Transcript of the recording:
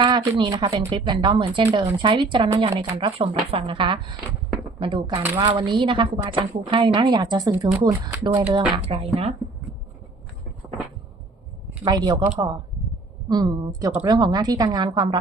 คลิปนี้นะคะเป็นคลิป random เหมือนเช่นเดิมใช้วิจารณญาณในการรับชมรับฟังนะคะ มาดูกันว่าวันนี้นะคะครูบาอาจารย์ครูไพ่นะอยากจะสื่อถึงคุณด้วยเรื่องอะไรนะ ใบเดียวก็พอ เกี่ยวกับเรื่องของหน้าที่การงานความรัก